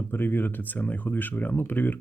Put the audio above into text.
Перевірити це найходовіший варіант. Ну, перевірка.